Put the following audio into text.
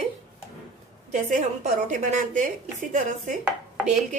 जैसे हम परोठे बनाते हैं इसी तरह से बेल के।